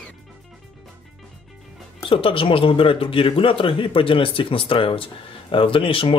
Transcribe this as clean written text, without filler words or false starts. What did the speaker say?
Все, также можно выбирать другие регуляторы и по отдельности их настраивать. В дальнейшем